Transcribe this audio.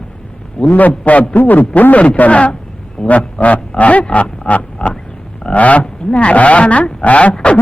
உன்னை பார்த்து ஒரு பொண்ணு அடிச்சானா? என்ன அடிச்சானா?